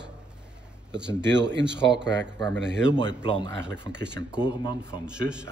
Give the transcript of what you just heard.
Dat is een deel in Schalkwijk waar met een heel mooi plan eigenlijk van Christian Koreman van Zus